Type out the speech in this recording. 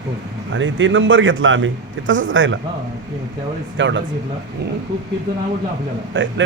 आणि ते नंबर घेतला आम्ही, ते तसंच राहिला. हा, त्यावेळेस तेवढाच. घेतला. खूप कीर्तन आवडलं आपल्याला. लय.